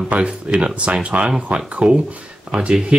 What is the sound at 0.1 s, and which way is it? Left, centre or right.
Speech, right.